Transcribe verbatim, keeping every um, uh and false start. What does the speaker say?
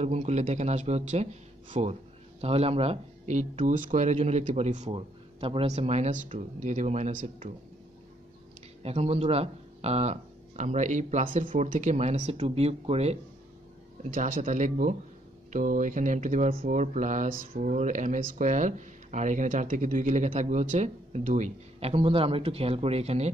গুণ করলে দেখেন আসবে হচ্ছে ফোর। তাহলে আমরা এই টু স্কোয়ারের জন্য লিখতে পারি ফোর, তারপরে আছে মাইনাস টু, দিয়ে দেবো মাইনাসের টু। এখন বন্ধুরা আমরা এই প্লাসের ফোর থেকে মাইনাসের টু বিয়োগ করে যা আসে তা লিখবো। তো এখানে m to the power four plus four m square, আর এখানে চার থেকে দুই কে লেখা থাকবে হচ্ছে দুই। এখন বন্ধুরা আমরা একটু খেয়াল করি এখানে।